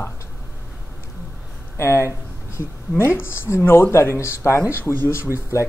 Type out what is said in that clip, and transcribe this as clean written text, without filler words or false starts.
And he makes the note that in Spanish we use reflexive.